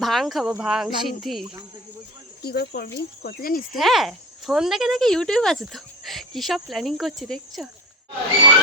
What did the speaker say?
ভাং খাবো, ভাং সিদ্ধি। কি করে করবি, করতে জানিস তুই? হ্যাঁ, ফোন দেখে দেখে ইউটিউব আছে তো। কি সব প্ল্যানিং করছি দেখছো?